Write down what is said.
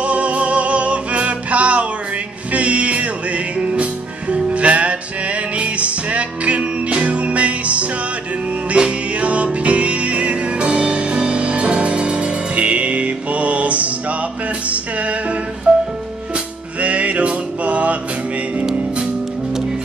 Overpowering feeling that any second you may suddenly appear. People stop and stare, they don't bother me.